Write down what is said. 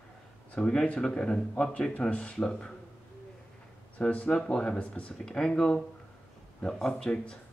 So we're going to look at an object on a slope. So a slope will have a specific angle. The object